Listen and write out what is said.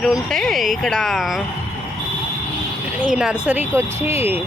ఉంటే ఇక్కడ ఈ నర్సరీకి వచ్చి.